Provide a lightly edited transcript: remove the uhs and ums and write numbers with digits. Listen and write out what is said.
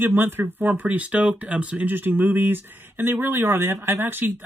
Good month 3 4. I'm pretty stoked. Some interesting movies, and they really are. I've actually